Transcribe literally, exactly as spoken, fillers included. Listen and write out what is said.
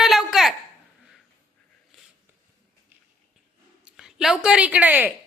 लवकर लवकर इकडे.